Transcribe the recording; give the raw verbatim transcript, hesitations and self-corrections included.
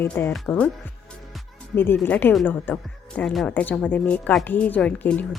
तयार करून मी देवीला ठेवलं होतं. त्याला त्याच्यामध्ये मी एक काठीही जॉईन केली होती.